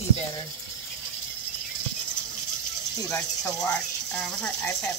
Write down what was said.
Better. She likes to watch her iPad.